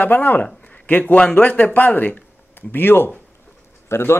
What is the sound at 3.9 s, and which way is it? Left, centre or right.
Speech, left.